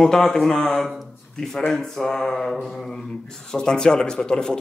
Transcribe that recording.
Notate una differenza sostanziale rispetto alle foto.